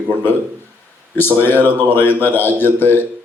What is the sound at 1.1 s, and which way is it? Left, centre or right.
A man's voice, left.